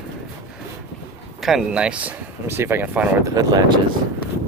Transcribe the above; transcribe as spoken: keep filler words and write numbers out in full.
Kind of nice. Let me see if I can find where the hood latch is.